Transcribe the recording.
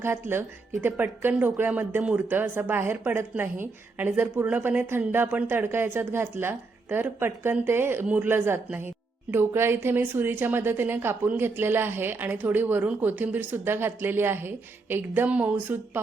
घातलं की ते पटकन ढोकळ्यामध्ये मुरतं, असं बाहेर पडत नाही. आणि जर पूर्णपणे थंड आपण तडका याच्यात घातला तर पटकन ते मुरलं जात नाही. ढोकळा इथे मी सुरीच्या मदतीने कापून घेतलेला आहे आणि थोडी वरून कोथिंबीरसुद्धा घातलेली आहे. एकदम मऊसूत.